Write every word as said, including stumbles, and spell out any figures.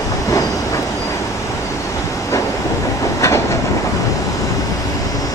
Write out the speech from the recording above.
(no speech)